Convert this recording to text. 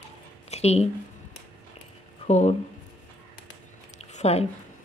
3 4 5।